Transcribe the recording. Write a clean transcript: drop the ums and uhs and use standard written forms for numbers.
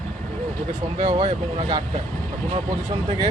ওদের সন্দেহ হয় এবং ওনাকে আটকায়। ওনার পজিশন থেকে।